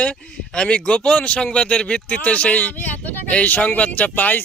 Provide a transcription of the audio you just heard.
আমি গোপন সংবাদের ভিত্তিতে এই সংবাদটা পাই।